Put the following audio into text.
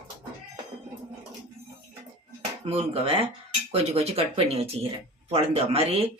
முருங்கைக்காவை கொஞ்சம் கொஞ்சம் கட் பண்ணி வச்சுக்கிறேன். பொழந்த மாதிரி.